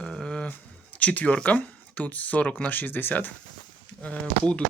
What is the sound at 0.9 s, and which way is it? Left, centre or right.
Speech, left.